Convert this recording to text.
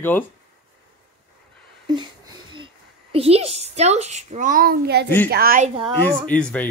Goes. He's so strong as a guy, though. He's very